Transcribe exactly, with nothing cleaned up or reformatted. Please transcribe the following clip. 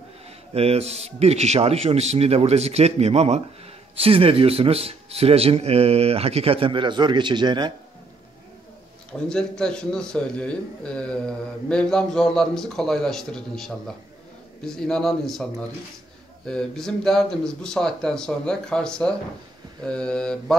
E, bir kişi hariç, onun ismini de burada zikretmeyeyim ama siz ne diyorsunuz sürecin e, hakikaten böyle zor geçeceğine? Öncelikle şunu söyleyeyim. E, Mevlam zorlarımızı kolaylaştırır inşallah. Biz inanan insanlarız. E, bizim derdimiz bu saatten sonra Kars'a e,